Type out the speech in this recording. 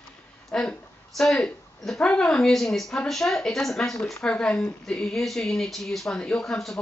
So the program I'm using is Publisher. It doesn't matter which program that you use, you need to use one that you're comfortable.